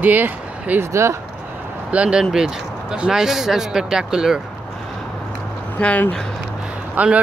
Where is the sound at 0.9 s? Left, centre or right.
Right.